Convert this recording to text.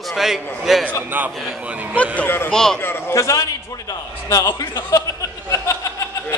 Fake. Yeah. Monopoly money, man. What the fuck? Because I need $20. No.